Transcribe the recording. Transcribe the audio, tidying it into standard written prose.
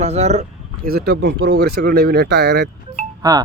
हजार याचं टप बंपर वगैरे सगळं नवीन आहे, टायर आहेत.